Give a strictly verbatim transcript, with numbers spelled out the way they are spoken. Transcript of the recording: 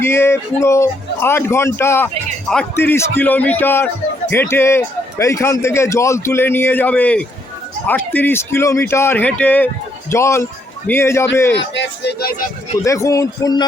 গিয়ে পুরো আট ঘন্টা আটত্রিশ কিলোমিটার হেঁটে এইখান থেকে জল তুলে নিয়ে যাবে। আটত্রিশ কিলোমিটার হেঁটে জল নিয়ে যাবে। তো দেখুন, পূর্ণা।